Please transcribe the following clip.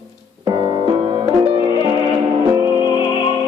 (no speech)